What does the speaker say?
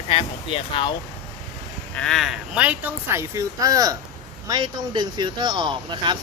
แท้ๆของเปียเขา ไม่ต้องใส่ฟิลเตอร์ ไม่ต้องดึงฟิลเตอร์ออกนะครับ